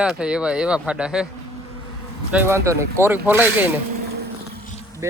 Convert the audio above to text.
ના થાય એવા એવા ફાડા હે. કઈ વાંધો નહીં, કોરી ફોલાઈ ગઈ ને. બે.